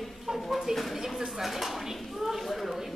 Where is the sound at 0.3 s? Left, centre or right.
Right.